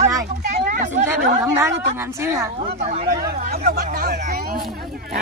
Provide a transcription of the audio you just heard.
Này, xin phép em thẩm đá cái chân anh xíu nha.